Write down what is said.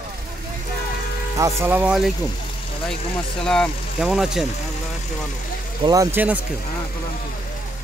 আসসালামু আলাইকুম। ওয়ালাইকুম আসসালাম। কেমন আছেন? আল্লাহ ভালো। কলা আনছেন আজকে? হ্যাঁ, কলা আনছি।